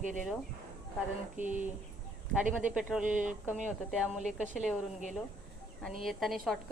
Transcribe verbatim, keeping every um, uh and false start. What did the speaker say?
गेलेलो, कारण की गाडीमध्ये पेट्रोल कमी होतं, त्यामुळे कशेलेवरून गेलो आणि येताना शॉर्टकट.